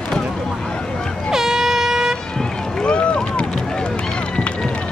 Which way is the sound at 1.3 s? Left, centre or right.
Centre.